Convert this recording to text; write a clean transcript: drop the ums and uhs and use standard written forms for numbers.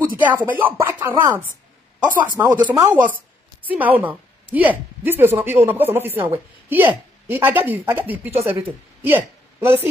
Put the girl for me. Your back around. Also, as my own. So my own was, see my own now. Here, this place, oh, now because I'm not facing away. Here, I get the pictures, everything. Here, now see.